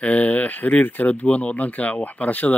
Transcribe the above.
xiriir kala duwan oo dhanka waxbarashada.